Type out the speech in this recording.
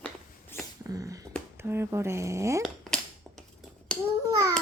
돌고래.